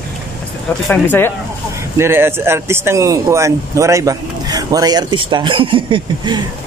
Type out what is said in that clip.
Artistang Bisaya? Dire, artistang kuan, waray ba? Waray artista.